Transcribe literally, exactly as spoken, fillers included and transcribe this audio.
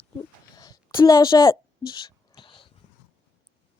Tyle, że.